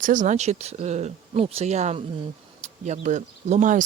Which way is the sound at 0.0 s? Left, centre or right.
Right.